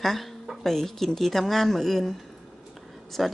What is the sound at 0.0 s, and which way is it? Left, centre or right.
Speech, centre.